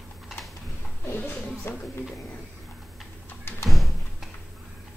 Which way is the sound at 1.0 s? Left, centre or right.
Left.